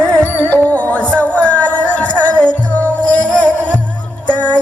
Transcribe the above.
โอ้สวรรค์ท่านจงเห็นใจ